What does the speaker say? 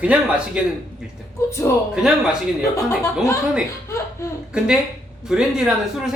그냥 마시기에는 1등. 그쵸. 그냥 마시기는 얘가 편해. 너무 편해. 근데 브랜디라는 술을.